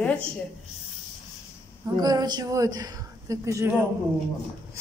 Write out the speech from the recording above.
Горячая. Ну, короче, вот, так и живем.